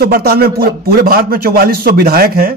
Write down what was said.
वर्तमान में पूरे भारत में 4400 विधायक हैं।